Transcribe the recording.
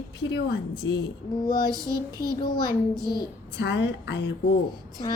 필요한지 무엇이 필요한지 잘 알고.